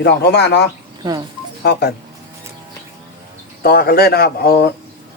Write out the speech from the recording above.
พี่น้องโทรมาเนาะ ค่ะ เข้ากัน ต่อกันเลยนะครับ เอา